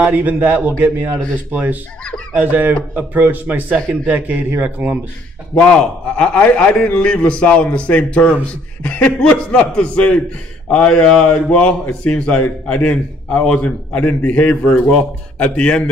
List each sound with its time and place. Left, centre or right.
0.0 s a man's voice: right
6.1 s a man's voice: left